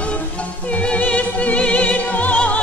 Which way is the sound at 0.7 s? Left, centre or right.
Left.